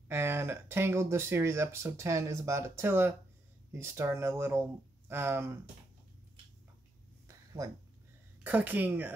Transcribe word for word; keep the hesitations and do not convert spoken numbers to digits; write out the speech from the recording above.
And Tangled, the series, episode ten, is about Attila. He's starting a little, um, like, cooking.